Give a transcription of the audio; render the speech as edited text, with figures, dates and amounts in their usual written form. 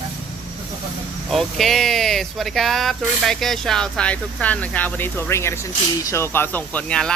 โอเค สวัสดีครับ Touring Biker ชาวไทยทุกท่านนะครับ วันนี้ Touring Addiction TV Show ขอส่งผลงานล่า